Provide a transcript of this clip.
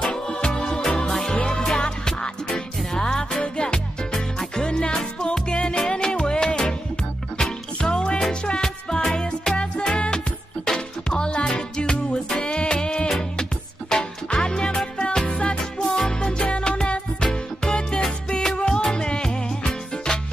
My head got hot and I forgot I couldn't have spoken anyway. So entranced by his presence, all I could do was dance. I'd never felt such warmth and gentleness. Could this be romance?